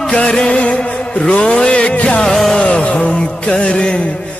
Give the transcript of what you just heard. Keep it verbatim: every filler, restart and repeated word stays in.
करें, रोए क्या हम करें।